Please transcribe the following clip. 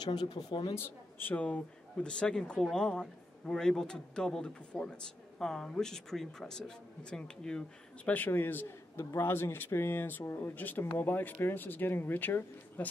Terms of performance, so with the second core on, we're able to double the performance, which is pretty impressive. I think you, especially as the browsing experience or just the mobile experience is getting richer, that's